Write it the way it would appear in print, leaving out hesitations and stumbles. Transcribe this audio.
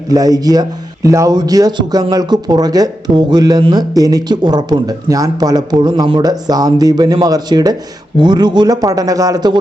ലൗകിക സുഖങ്ങൾക്ക് പുറകെ പോകില്ലെന്ന് എനിക്ക് ഉറപ്പുണ്ട്. ഞാൻ പലപ്പോഴും നമ്മുടെ സാന്ദീപനി മഹർഷിയുടെ ഗുരുകുല പഠനകാലത്തെ.